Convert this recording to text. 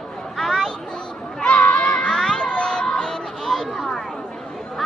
I eat grass. I live in a barn.